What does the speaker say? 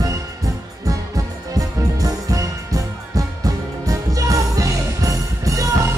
Jumping!